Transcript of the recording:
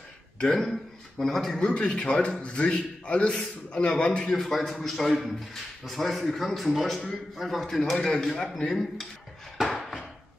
Denn man hat die Möglichkeit, sich alles an der Wand hier frei zu gestalten. Das heißt, ihr könnt zum Beispiel einfach den Halter hier abnehmen.